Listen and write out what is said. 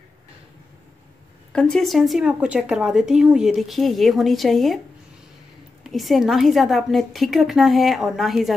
Consistency मैं आपको check करवा देती हूँ। ये देखिए, ये होनी चाहिए। इसे ना ही ज़्यादा आपने थिक रखना है और ना ही ज़्यादा।